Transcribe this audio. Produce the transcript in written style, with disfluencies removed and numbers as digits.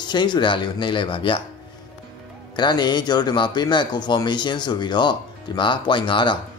Exchange ဆိုတာလေးကိုနှိပ်လိုက်ပါဗျ။ခဏနေကျွန်တော်တို့ဒီမှာ payment confirmation ဆိုပြီးတော့ဒီမှာ point 5000။